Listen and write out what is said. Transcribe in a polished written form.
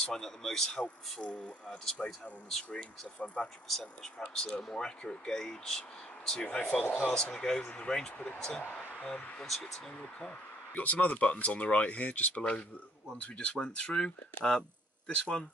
I find that the most helpful display to have on the screen, because I find battery percentage perhaps a more accurate gauge to how far the car's going to go than the range predictor once you get to know your car. You've got some other buttons on the right here, just below the ones we just went through. This one